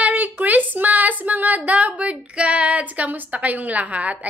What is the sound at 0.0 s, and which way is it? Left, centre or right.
Speech, right.